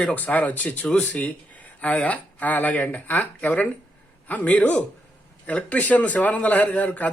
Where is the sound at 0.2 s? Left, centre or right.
Left.